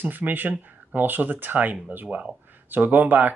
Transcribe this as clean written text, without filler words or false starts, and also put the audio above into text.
Information and also the time as well. So we're going back.